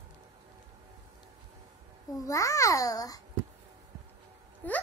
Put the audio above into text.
Wow! Look.